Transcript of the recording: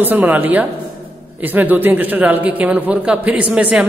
Solution बना लिया, इसमें 2-3 क्रिस्टल डाल के KMnO4 का। फिर इसमें से हमने